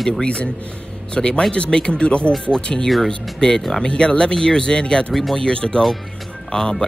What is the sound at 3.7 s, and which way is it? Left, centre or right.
Speech, left.